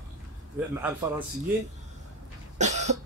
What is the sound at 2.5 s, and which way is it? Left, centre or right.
Cough, centre.